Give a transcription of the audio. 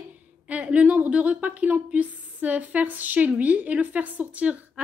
Le nombre de repas qu'il en puisse faire chez lui et le faire sortir.